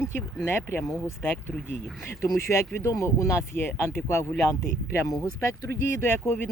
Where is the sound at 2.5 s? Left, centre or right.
Left.